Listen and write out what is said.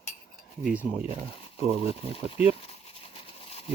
Візьму я туалетний папір.